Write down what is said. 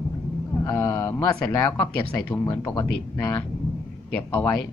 เมื่อเสร็จแล้วก็เก็บใส่ถุงเหมือนปกตินะ เก็บเอาไว้